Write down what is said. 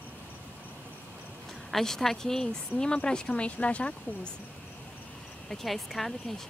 A gente tá aqui em cima praticamente da jacuzzi. Aqui é a escada que a gente